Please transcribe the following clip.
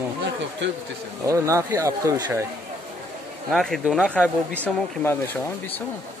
Нархи оптовишай. Нархи дона хай бо 20 сомон қимат мешавад, 20 сомон.